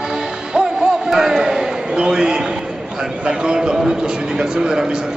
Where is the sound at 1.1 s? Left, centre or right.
Centre.